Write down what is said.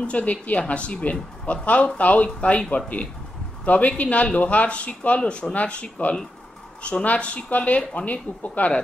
দেখিয়া হাসিবেন, কথাও তাই বটে। তবে কিনা লোহার শিকল ও সোনার শিকল, সোনার শিকলের অনেক উপকার।